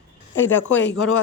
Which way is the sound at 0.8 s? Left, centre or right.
Left.